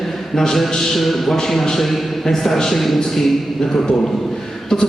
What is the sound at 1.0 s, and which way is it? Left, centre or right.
A man's voice, centre.